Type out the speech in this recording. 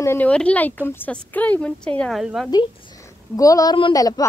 തന്നെ ഒരു ലൈക്കും സബ്സ്ക്രൈബും ചെയ്താൽ മതി. ഗോൾ ഓർമ്മ ഉണ്ടല്ലോ.